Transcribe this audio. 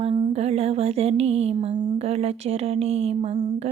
మంగళవదనే మంగళచరణే.